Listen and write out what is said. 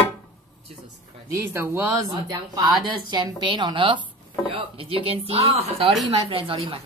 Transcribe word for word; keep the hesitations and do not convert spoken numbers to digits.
Jesus Christ. This is the world's hardest champagne on earth. Yup. As you can see. Ah. Sorry, my friend, sorry, my friend.